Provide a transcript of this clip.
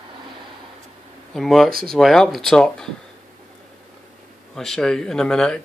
And works its way up the top. I'll show you in a minute. It